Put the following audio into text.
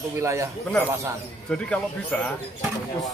Wilayah kawasan. Jadi kalau bisa.